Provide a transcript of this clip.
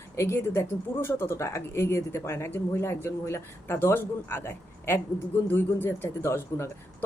এগিয়ে দিতে একজন পুরুষও ততটা এগিয়ে দিতে পারে না। একজন মহিলা তা 10 গুণ আগায়, এক গুণ দুই গুণ যে চাইতে 10 গুণ আগায়।